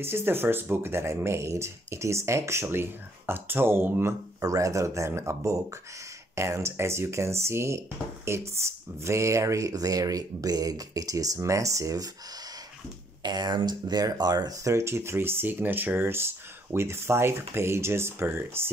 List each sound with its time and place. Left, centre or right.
0.0 s speech: right
4.4 s speech: right
13.2 s speech: right
14.6 s speech: right